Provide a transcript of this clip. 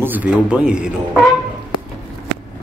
Vamos ver o banheiro.